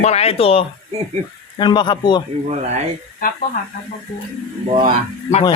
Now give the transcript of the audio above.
บ่หลายตัว นั่นบ่ครับปู่ บ่หลาย กลับบ่ค่ะ กลับบ่ปู่ บ่ มัก